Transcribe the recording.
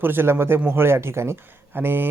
जिल्ह्यामध्ये मोहोळ या ठिकाणी. आणि.